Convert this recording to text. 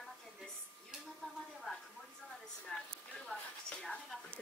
山県です。夕方までは曇り空ですが、夜は各地で雨が降る。